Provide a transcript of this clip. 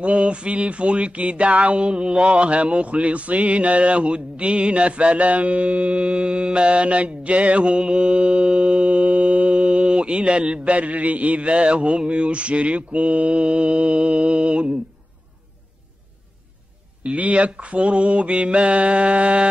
في الفلك دعوا الله مخلصين له الدين فلما نجاهم إلى البر إذا هم يشركون. ليكفروا بما.